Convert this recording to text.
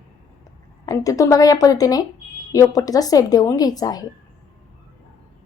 आणि तिथून बघा या पद्धतीने योगपट्टीचा सेप देऊन घ्यायचा आहे.